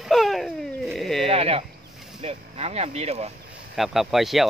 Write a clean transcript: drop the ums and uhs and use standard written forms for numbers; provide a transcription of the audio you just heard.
ได้แล้ว เลิกหามยามดีแล้วบ่ ครับ ครับ คอยเชียร์